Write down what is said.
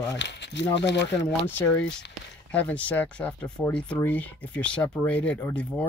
You know, I've been working on one series, having sex after 43, if you're separated or divorced.